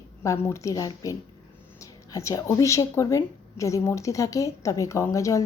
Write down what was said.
বা মূর্তি রাখবেন। আচ্ছা, অভিষেক করবেন, যদি মূর্তি থাকে তবে গঙ্গা জল।